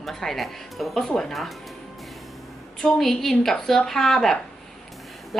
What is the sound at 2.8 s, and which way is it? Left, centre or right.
A woman's voice, centre.